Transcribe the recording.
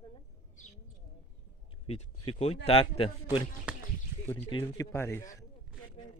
Ficou intacta, por incrível que pareça.